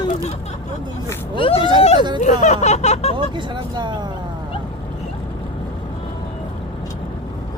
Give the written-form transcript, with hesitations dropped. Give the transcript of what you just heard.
오케이, 잘했다, 잘했다. 오케이, 잘한다.